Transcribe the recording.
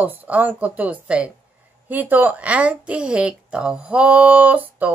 Uncle Toast said. He told Auntie Hick the whole story.